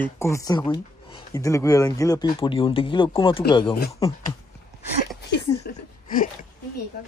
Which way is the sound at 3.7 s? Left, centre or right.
Left.